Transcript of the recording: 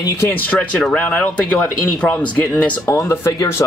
And you can stretch it around. I don't think you'll have any problems getting this on the figure, so